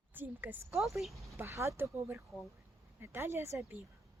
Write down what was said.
Дім казковий, багатоповерховий. Наталія Забіла.